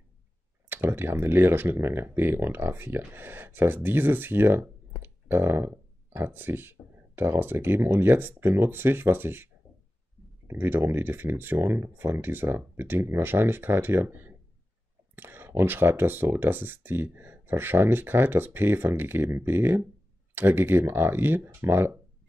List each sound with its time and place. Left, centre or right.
0.7 s speech: right